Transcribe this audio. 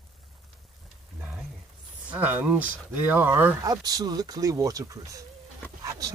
Nice. And they are absolutely waterproof.